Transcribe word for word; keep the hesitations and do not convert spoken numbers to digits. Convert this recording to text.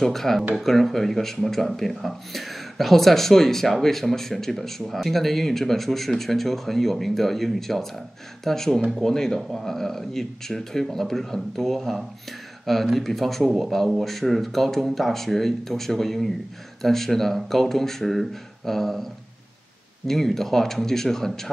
说看我个人会有一个什么转变哈。然后再说一下为什么选这本书哈，《新概念英语》这本书是全球很有名的英语教材，但是我们国内的话，呃，一直推广的不是很多哈。呃，你比方说我吧，我是高中、大学都学过英语，但是呢，高中时，呃，英语的话成绩是很差。